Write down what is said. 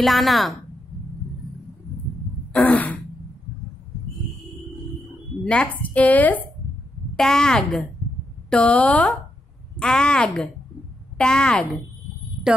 मिलाना। Next is tag. T ag, tag. T.